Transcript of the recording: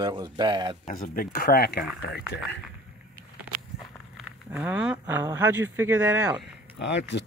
That was bad. There's a big crack in it right there. Uh-oh. How'd you figure that out? I just